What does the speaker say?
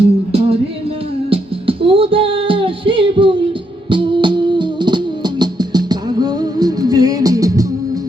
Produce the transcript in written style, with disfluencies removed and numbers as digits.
ধরে না উদাসী বুলবুল, কাগজের ফুল।